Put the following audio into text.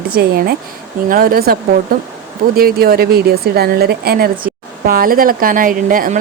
ചെയ്യണേ. നിങ്ങളോരോ സപ്പോർട്ടും പുതിയ പുതിയ ഓരോ വീഡിയോസ് ഇടാനുള്ളൊരു എനർജി. പാല് തിളക്കാനായിട്ടുണ്ട്. നമ്മൾ.